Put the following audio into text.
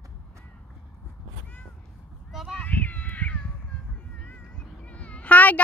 Go back. Hi.